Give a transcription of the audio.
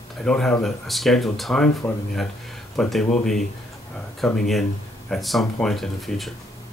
I don't have a scheduled time for them yet, but they will be coming in at some point in the future.